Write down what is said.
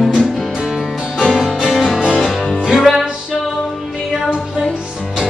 Your eyes showed me a place.